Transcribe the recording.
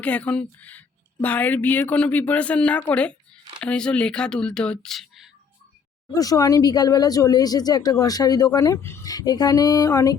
এখন ভাইয়ের বিয়ের কোনো প্রিপারেশান না করে এখন এইসব লেখা তুলতে হচ্ছে। সোহানি বিকালবেলা চলে এসেছে একটা গ্রসারি দোকানে। এখানে অনেক।